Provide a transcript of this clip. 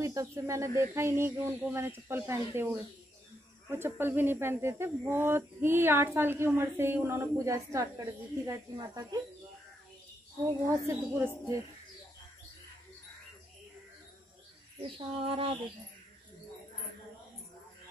तब से मैंने देखा ही नहीं कि उनको मैंने चप्पल पहनते हुए। वो चप्पल भी नहीं पहनते थे। बहुत ही 8 साल की उम्र से ही उन्होंने पूजा स्टार्ट कर दी थी गायत्री माता की। वो बहुत सिद्ध पुरुष थे। ये सारा देखो।